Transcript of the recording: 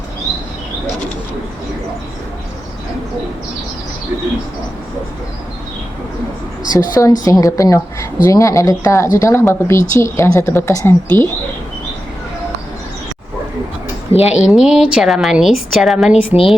Susun sehingga penuh. Zu ingat nak letak, Zu tengoklah berapa biji dalam satu bekas nanti. Yang ini cara manis. Cara manis ni.